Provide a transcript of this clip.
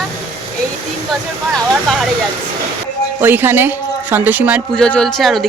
এই 3 বছর পর আবার পাহাড়ে যাচ্ছি। ওইখানে সন্তোষী মায়ের পুজো চলছে, আর ওদিকে।